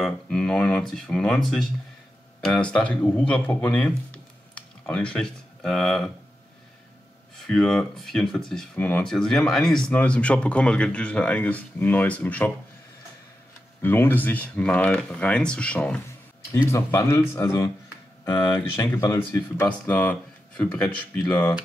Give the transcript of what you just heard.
99,95. Star Trek Uhura Portemonnaie, auch nicht schlecht, für 44,95. Also die haben einiges Neues im Shop bekommen, also gibt es einiges Neues im Shop. Lohnt es sich mal reinzuschauen. Hier gibt es noch Bundles, also Geschenke-Bundles hier für Bastler, für Brettspieler.